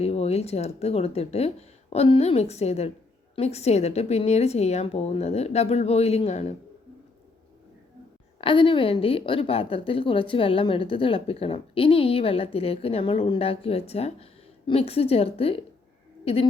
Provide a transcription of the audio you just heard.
Oil ചേർത്ത് കൊടുത്തിട്ട് ഒന്ന് മിക്സ് ചെയ്തിട്ട് പിന്നീട് ചെയ്യാൻ പോകുന്നത് ഡബിൾ ബോയിലിംഗ് ആണ്. അതിനുവേണ്ടി ഒരു പാത്രത്തിൽ കുറച്ച് വെള്ളമെടുത്ത് തിളപ്പിക്കണം. ഇനി ഈ വെള്ളത്തിലേക്ക് നമ്മൾ ഉണ്ടാക്കി വെച്ച മിക്സ് ചേർത്ത് ഇതിന്റെ.